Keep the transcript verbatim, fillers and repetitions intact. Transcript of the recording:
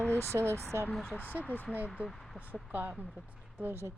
Залишилося, може, ще десь знайду, пошукаю, може, тут лежить.